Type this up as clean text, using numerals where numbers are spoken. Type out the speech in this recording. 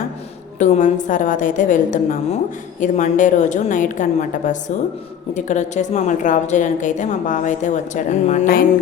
2 months తర్వాత అయితే వెళ్తున్నాము. ఇది మండే రోజు నైట్కి అనమాట బస్సు. ఇక్కడ వచ్చేసి మమ్మల్ని డ్రాప్ చేయడానికి అయితే మా బావ అయితే వచ్చాడనమాట. 9.